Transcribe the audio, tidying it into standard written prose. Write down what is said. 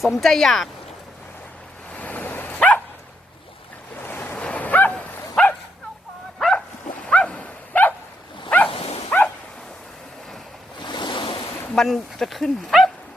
สมใจอยาก มันจะขึ้น